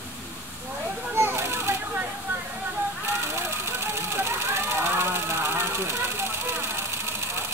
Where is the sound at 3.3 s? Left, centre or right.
Right.